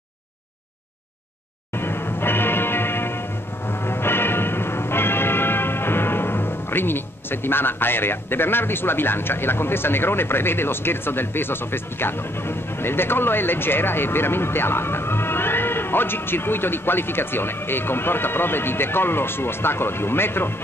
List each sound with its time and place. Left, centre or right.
1.8 s music: left